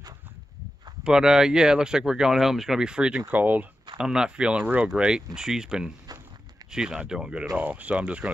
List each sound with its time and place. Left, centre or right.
1.0 s speech: centre
4.0 s speech: centre